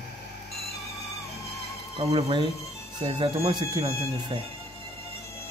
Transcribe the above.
Comme vous le voyez, c'est exactement ce qu'il est en train de faire.